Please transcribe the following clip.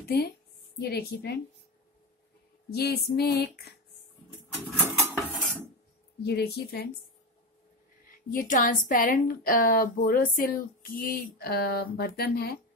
हैं। ये देखिए फ्रेंड, ये इसमें एक, ये देखिए फ्रेंड्स, ये ट्रांसपेरेंट बोरोसिल की बर्तन है।